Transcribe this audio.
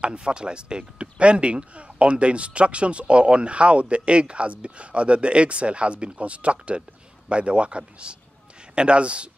Unfertilized egg, depending on the instructions or on how the egg has been, the egg cell has been constructed by the worker bees. And as